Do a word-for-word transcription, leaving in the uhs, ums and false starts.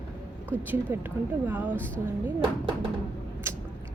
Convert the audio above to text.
కుర్చీలు పెట్టుకుంటే బాగా వస్తుందండి నాకు.